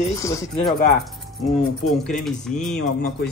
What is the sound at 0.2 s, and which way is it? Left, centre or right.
Speech, centre.